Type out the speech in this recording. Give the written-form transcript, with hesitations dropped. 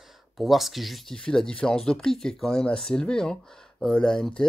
Pour voir ce qui justifie la différence de prix, qui est quand même assez élevée, hein. La MTS.